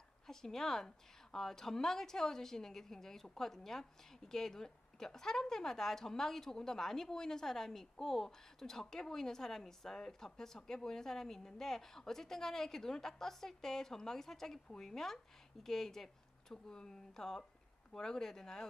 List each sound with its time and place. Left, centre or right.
0.3 s speech: centre